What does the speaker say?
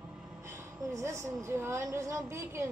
Resistance behind, there's no beacon.